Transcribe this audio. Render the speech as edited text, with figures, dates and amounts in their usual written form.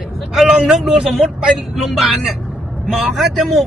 เอาลองนึกดูสมมติไปโรงพยาบาลเนี่ย หมอคะจมูก